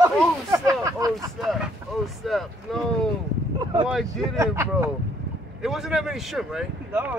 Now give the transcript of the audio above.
Oh snap, oh snap, oh snap. No. No, I didn't, bro. It wasn't that many shrimp, right? No.